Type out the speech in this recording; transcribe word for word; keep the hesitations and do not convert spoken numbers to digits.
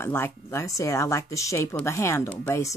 Like, like I said, I like the shape of the handle, basically.